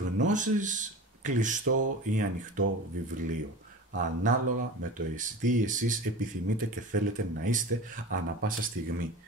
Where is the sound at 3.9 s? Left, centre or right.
Right.